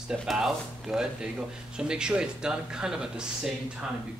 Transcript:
Step out, good, there you go. So make sure it's done kind of at the same time.